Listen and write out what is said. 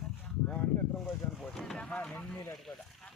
మేమంటే ఇద్దరం కలిసి పోసింది. నిన్ను అడుగుదా.